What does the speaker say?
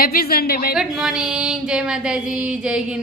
Happy Sunday, bye. Good morning, Jay Mataji, Jay.